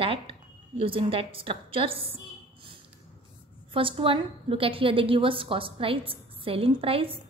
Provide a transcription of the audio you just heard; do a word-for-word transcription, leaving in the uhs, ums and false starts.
That using that structures. First one, look at here, they give us cost price, selling price.